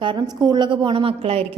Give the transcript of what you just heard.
കാരണം സ്കൂളിലൊക്കെ പോണ മക്കളായിരിക്കും.